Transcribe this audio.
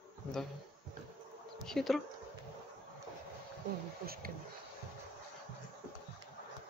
Да. Хитро. Пушкина.